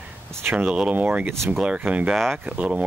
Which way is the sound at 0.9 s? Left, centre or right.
Right.